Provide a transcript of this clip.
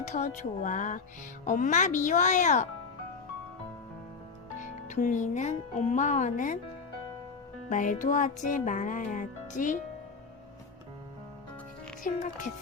더 좋아. 엄마 미워요. 동이는 엄마와는 말도 하지 말아야지 생각했어.